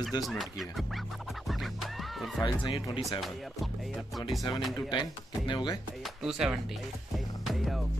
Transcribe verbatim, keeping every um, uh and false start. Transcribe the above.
दस मिनट की है, ठीक है। और फाइल्स हैं ये ट्वेंटी सेवन, तो twenty seven into ten कितने हो गए? Two seventy.